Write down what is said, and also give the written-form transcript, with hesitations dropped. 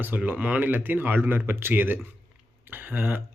சொல்லும். மாநிலத்தின் ஆளுநர் பற்றியது.